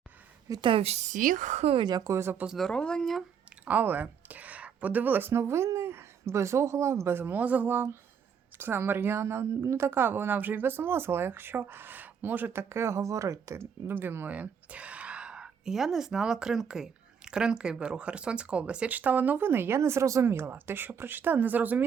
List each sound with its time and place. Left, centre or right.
0.5 s a woman's voice: right
2.1 s speech: right
2.6 s speech: centre
3.7 s speech: right
5.3 s speech: right
7.2 s speech: right
12.5 s speech: right
14.3 s speech: right
18.9 s speech: right
20.2 s speech: right